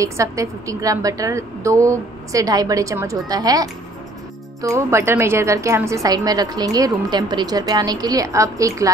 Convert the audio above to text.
देख सकते हैं 15 ग्राम बटर 2 से 2.5 बड़े चम्मच होता है। तो बटर मेजर करके हम इसे साइड में रख लेंगे रूम टेम्परेचर पे आने के लिए। अब एक ग्लास।